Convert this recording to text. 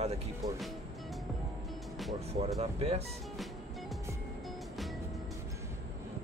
Aqui por fora da peça.